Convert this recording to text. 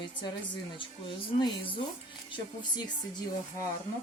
Резиночкою знизу, щоб у всіх сиділо гарно.